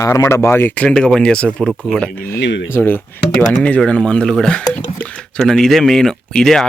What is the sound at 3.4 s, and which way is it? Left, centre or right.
Speech, left.